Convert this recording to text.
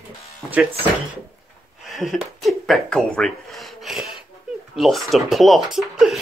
Jet ski. Get back, Colbury. Lost a plot.